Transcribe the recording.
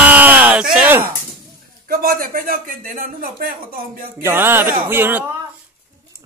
Koj paub tias peb nyob ke ntev no hnub no peb qhov tau haus npias. Yog peb tsoom phooj ywg.